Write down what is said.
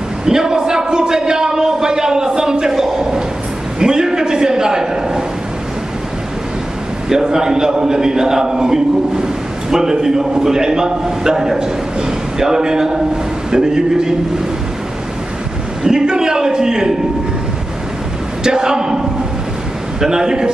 Ña ko sàkku te jaamoo ko Yàlla sante ko, mu yëkkati seen daraja. Yarfai llahu alladina amanu minkum walladina utul ilma darajat. Yàlla nee na dana yëkkati ñi gëm Yàlla ci yéen te xam, danaa yëkkati.